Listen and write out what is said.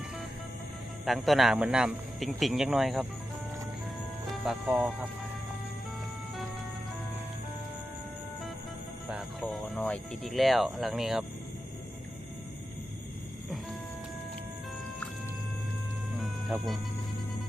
หลังตัวหนาเหมือนน้ำติ่งๆจักหน่อยครับ ปลาคอครับ ปลาคอหน่อยติดอีกแล้วหลังนี้ครับ ครับผม